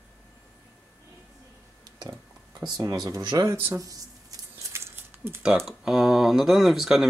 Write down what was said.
Так, касса у нас загружается. Так, на данном фискальном